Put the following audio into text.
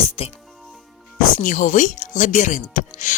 Сніговий лабіринт.